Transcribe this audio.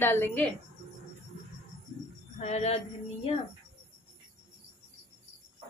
डाल देंगे हरा धनिया।